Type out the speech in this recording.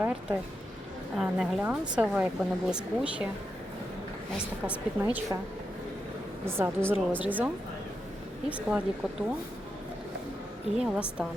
Не глянцеве, якби не блискуче. Ось така спідничка ззаду з розрізом. І в складі котон і еластан.